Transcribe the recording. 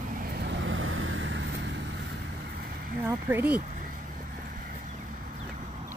They're all pretty.